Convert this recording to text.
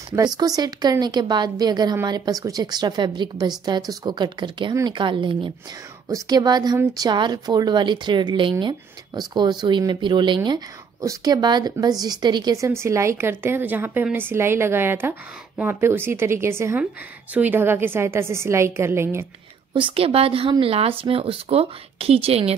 बस इसको सेट करने के बाद भी अगर हमारे पास कुछ एक्स्ट्रा फैब्रिक बचता है तो उसको कट करके हम निकाल लेंगे। उसके बाद हम 4 फोल्ड वाली थ्रेड लेंगे, उसको सुई में पिरो लेंगे। उसके बाद बस जिस तरीके से हम सिलाई करते हैं तो जहाँ पे हमने सिलाई लगाया था वहाँ पे उसी तरीके से हम सुई धागा की सहायता से सिलाई कर लेंगे। उसके बाद हम लास्ट में उसको खींचेंगे।